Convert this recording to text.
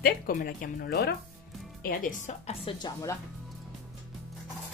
Come la chiamano loro, e adesso assaggiamola.